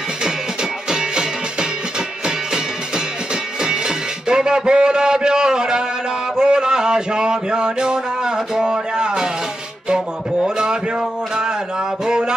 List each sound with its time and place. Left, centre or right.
0.8 s music: centre
3.6 s music: right
6.3 s a sound: centre
12.1 s music: centre